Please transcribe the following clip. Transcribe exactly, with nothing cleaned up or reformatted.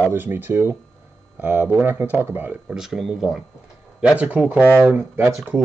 Bothers me too. Uh, but we're not gonna talk about it. We're just gonna move on. That's a cool card. That's a cool